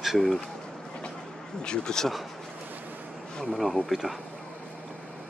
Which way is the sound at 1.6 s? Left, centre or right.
Centre.